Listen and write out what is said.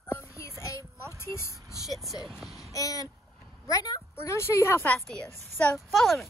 He's a Maltese Shih Tzu, and right now we're going to show you how fast he is. So follow me.